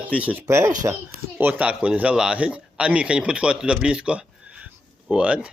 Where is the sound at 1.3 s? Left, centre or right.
Right.